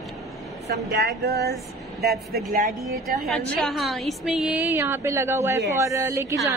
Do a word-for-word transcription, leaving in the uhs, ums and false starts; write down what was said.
Some daggers. That's the gladiator helmet. अच्छा हाँ, इसमें ये यहाँ पे लगा हुआ है Yes. For लेके।